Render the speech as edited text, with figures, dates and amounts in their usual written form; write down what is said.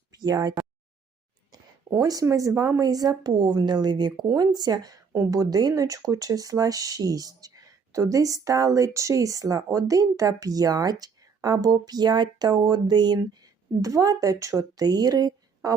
5. Ось ми з вами й заповнили віконця у будиночку числа 6. Туди стали числа 1 та 5 або 5 та 1, 2 та 4.